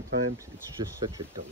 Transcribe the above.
Sometimes it's just such a